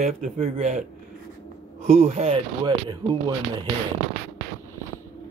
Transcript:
Have to figure out who had what, who won the hand.